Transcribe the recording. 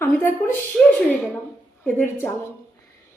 আমি তো একবারে শেষ হয়ে গেলাম এদের জ্বালায়।